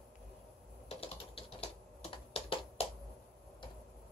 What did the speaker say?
(no speech)